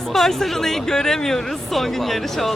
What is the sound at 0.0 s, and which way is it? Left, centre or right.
Speech, centre.